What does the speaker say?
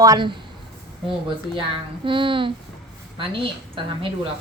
อน โอ้เบอร์ซูยาง มานี่จะทำให้ดูแล้ว